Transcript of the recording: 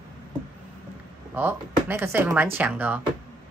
哦，MagSafe 蛮强的哦。